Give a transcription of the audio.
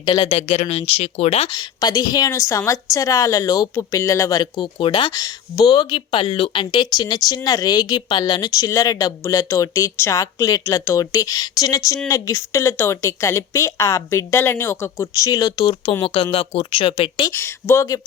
బిడ్డల దగ్గర నుంచి కూడా 15 సంవత్సరాల లోపు పిల్లల వరకు కూడా భోగి పళ్ళు అంటే చిన్న చిన్న రేగి పళ్ళను చిల్లర డబ్బులతోటి, చాక్లెట్లతోటి, చిన్న చిన్న గిఫ్టులతోటి కలిపి ఆ బిడ్డలని ఒక కుర్చీలో తూర్పు ముఖంగా కూర్చోపెట్టి భోగి.